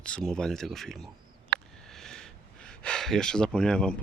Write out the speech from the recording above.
Podsumowaniu tego filmu. Jeszcze zapomniałem Wam.